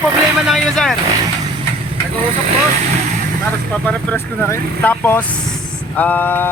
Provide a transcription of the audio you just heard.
Problema na kayo, sir? Nag-uusap, boss. Tapos paparefresh ko na rin. Tapos,